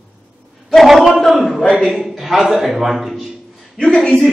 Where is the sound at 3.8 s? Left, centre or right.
Centre.